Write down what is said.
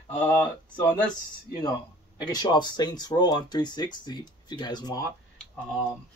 So unless, you know, I can show off Saints Row on 360 if you guys want.